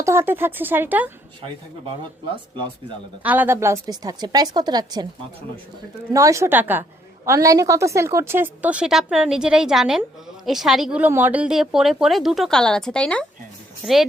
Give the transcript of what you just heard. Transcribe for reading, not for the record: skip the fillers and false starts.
কত হাতে থাকছে শাড়িটা? শাড়ি থাকবে 12 হাত plus, blouse piece আলাদা। আলাদা ব্লাউজ পিস থাকছে। প্রাইস কত রাখছেন? মাত্র 900 টাকা। 900 টাকা। অনলাইনে কত সেল করছে তো সেটা আপনারা নিজেরাই জানেন। এই শাড়িগুলো মডেল দিয়ে পরে পরে দুটো কালার আছে, তাই না? হ্যাঁ, দুটো। রেড।